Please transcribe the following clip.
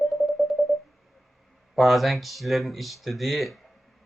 Bazen kişilerin istediği.